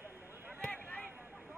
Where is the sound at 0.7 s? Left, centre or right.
Left.